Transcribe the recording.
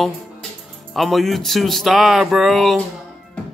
I'm a YouTube star, bro.